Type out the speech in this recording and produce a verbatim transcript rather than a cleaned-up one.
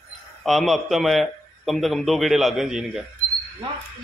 हम हफ्ते में कम से कम दो गेड़े लागे जी इनका।